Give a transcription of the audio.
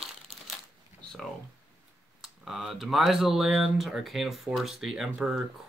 So, Demise of the Land, Arcana Force, the Emperor,